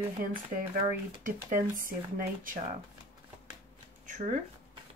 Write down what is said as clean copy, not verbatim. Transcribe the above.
hence their very defensive nature. True?